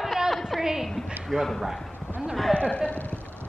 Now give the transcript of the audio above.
Out of the train. You're the rack. I'm the rack.